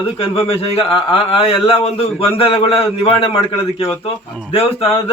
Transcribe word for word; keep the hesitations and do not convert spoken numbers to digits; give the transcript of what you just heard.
ಅದು ಕನ್ಫರ್ಮೇಶನ್. ಈಗ ಆ- ಆ- ಆ ಎಲ್ಲ ಒಂದು ಗೊಂದಲಗಳ ನಿವಾರಣೆ ಮಾಡ್ಕೊಳ್ಳೋದಕ್ಕೆ ಇವತ್ತು ದೇವಸ್ಥಾನದ.